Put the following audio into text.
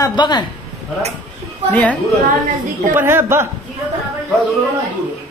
अब्बा कहाँ है? नहीं है, ऊपर है अब्बा।